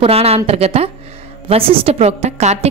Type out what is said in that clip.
పురాణాంతర్గత Vashishtha ప్రోక్త Karthika.